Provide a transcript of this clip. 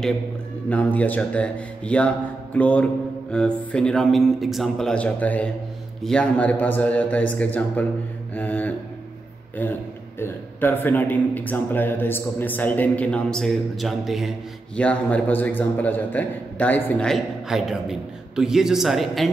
नाम दिया जाता है, या क्लोरफेनिरामिन एग्जाम्पल आ जाता है, या हमारे पास आ जाता है इसका एग्जाम्पल टर्फेनाडिन एग्जाम्पल आ जाता है, इसको अपने सेल्डेन के नाम से जानते हैं, या हमारे पास जो एग्जाम्पल आ जाता है डाइफिनाइल हाइड्रामिन। तो ये जो सारे।